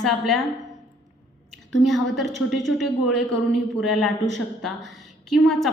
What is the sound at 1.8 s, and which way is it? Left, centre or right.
A woman's voice, centre.